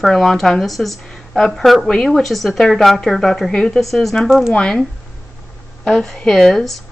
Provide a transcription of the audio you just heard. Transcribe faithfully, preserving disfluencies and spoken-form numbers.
For a long time. This is uh, Pertwee, which is the third Doctor of Doctor Who. This is number one of his.